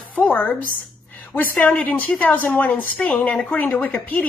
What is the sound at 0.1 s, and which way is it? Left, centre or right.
A woman's voice, left.